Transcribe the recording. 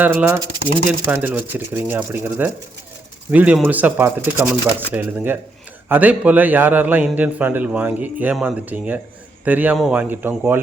யாரெல்லாம் இந்தியன் ஃபேண்டில் வச்சுருக்கிறீங்க அப்படிங்கிறத வீடியோ முழுசாக பார்த்துட்டு கமெண்ட் பாக்ஸில் எழுதுங்க. அதே போல் யார் யாரெல்லாம் இந்தியன் ஃபேண்டில் வாங்கி ஏமாந்துட்டீங்க, தெரியாமல் வாங்கிட்டோம், குவாலிட்டி.